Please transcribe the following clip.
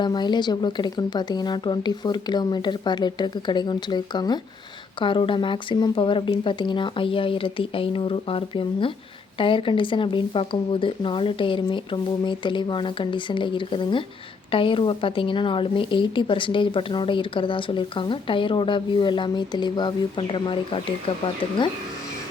Mileage எவ்வளோ கிடைக்கும்னு பார்த்தீங்கன்னா 24 கிலோமீட்டர் பர் லிட்டருக்கு கிடைக்கும்னு சொல்லியிருக்காங்க. காரோட மேக்ஸிமம் பவர் அப்படின்னு பார்த்தீங்கன்னா 5500 ஆர்பிஎம்ங்க. டயர் கண்டிஷன் அப்படின்னு பார்க்கும்போது நாலு டயருமே ரொம்பவுமே தெளிவான கண்டிஷனில் இருக்குதுங்க. டயர் பார்த்தீங்கன்னா நாலுமே 80% பட்டனோட இருக்கிறதா சொல்லியிருக்காங்க. டயரோட வியூ எல்லாமே தெளிவாக வியூ பண்ணுற மாதிரி காட்டியிருக்க பார்த்துங்க.